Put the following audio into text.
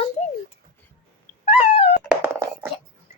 Değil miydi?